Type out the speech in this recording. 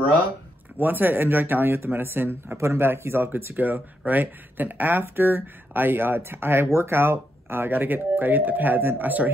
Once I inject Donnie with the medicine, I put him back, he's all good to go, right? Then after I work out, I gotta get the pads in. I start